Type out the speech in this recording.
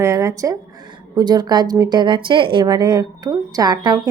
হয়ে গেছে, পুজোর কাজ মিটে গেছে। এবারে একটু চাটাও।